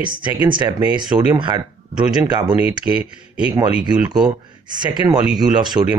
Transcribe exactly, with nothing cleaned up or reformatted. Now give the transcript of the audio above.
Second step में sodium hydrogen carbonate के एक मॉलिक्यूल को second molecule of sodium.